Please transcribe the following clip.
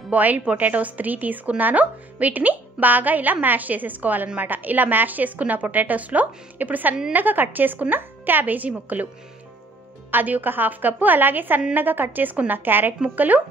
Boiled potatoes 3 తీసుకున్నాను. వీటిని బాగా ఇలా మ్యాష్ చేసేసుకోవాలన్నమాట. ఇలా మ్యాష్ చేసుకున్న పొటాటోస్లో ఇప్పుడు సన్నగా కట్ చేసుకున్న క్యాబేజీ ముక్కలు, అది ఒక హాఫ్ కప్పు. అలాగే సన్నగా కట్ చేసుకున్న క్యారెట్ ముక్కలు.